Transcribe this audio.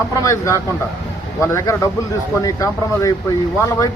Compromise కాకుండా వాళ్ళ దగ్గర డబ్బులు తీసుకొని కాంప్రమైజ్ అయిపోయి వాళ్ళ వైపు.